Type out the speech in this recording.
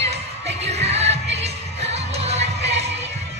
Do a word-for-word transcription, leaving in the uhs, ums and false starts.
Make you happy, come what may.